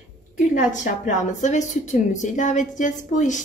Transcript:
Güllaç yaprağımızı ve sütümüzü ilave edeceğiz. Bu